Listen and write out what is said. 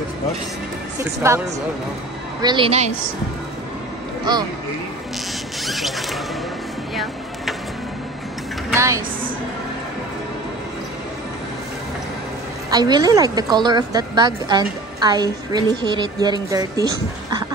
$6. $6. I don't know. Really nice. Oh. 80? Yeah. Nice. I really like the color of that bag and I really hate it getting dirty.